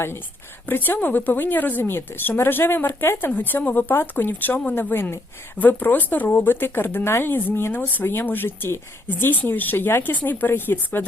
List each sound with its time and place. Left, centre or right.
0.7 s speech: left